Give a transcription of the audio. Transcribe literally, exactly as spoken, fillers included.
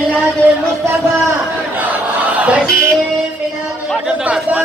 Milad Mustafa, Jashn Milad Mustafa.